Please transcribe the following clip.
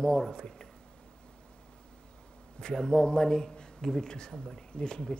More of it. If you have more money, give it to somebody, little bit.